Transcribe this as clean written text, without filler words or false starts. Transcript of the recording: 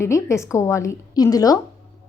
వేసుకోవాలి. ఇందులో.